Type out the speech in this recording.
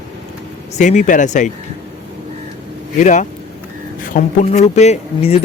Semi Parasite, এরা সম্পূর্ণরূপে নিজেদের।